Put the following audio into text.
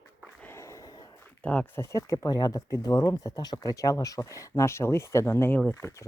Так, сусідки порядок під двором, це та, що кричала, що наше листя до неї летить.